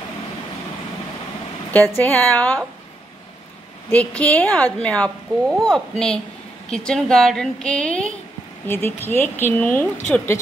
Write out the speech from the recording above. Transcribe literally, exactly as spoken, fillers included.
कैसे हैं आप? देखिए आज मैं आपको अपने किचन गार्डन के, ये देखिए किन्नू छोटे।